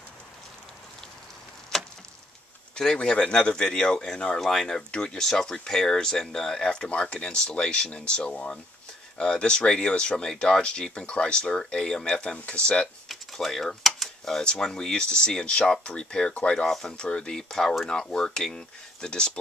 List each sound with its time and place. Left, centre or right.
2.7 s speech: left
4.4 s speech: centre
6.9 s speech: left
13.1 s a sound: centre
14.6 s speech: centre
16.6 s speech: centre
16.9 s speech: left